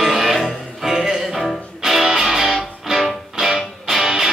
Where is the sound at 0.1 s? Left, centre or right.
Centre.